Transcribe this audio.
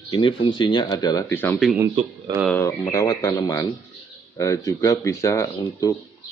Ini fungsinya adalah di samping untuk merawat tanaman, juga bisa untuk